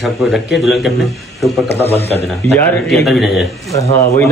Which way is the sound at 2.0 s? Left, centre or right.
Right.